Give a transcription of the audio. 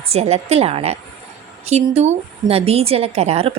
ജലത്തിലാണ് ഹിന്ദു നദീജല കരാർ.